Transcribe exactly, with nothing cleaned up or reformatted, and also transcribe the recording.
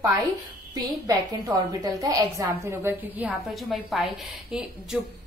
पाई P vacant orbital का example होगा, क्योंकि यहाँ पर जो हमारी पाई जो।